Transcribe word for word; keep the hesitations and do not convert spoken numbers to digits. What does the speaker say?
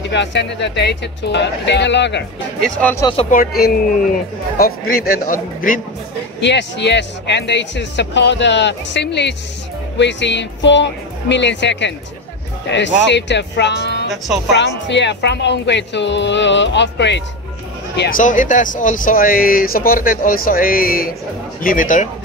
It will send the data to data logger. It's also support in off-grid and on-grid. Yes, yes, and it's support uh, seamless within four milliseconds. Uh, Wow. Shift from That's so fast. From yeah, from on grid to off grid. Yeah. So it has also a supported also a limiter.